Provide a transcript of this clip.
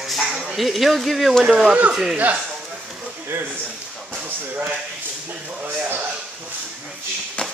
He'll give you a window of opportunity. Yeah. There it is. Almost there. Right. Oh yeah.